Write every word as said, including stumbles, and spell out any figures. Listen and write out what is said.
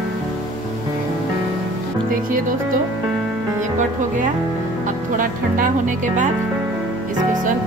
देखिए दोस्तों, ये कट हो गया। अब थोड़ा ठंडा होने के बाद इसको सर्व।